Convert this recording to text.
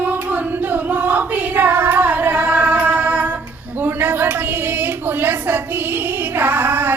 ముందు మోపిరారా, గుణవతి కులసతీరా.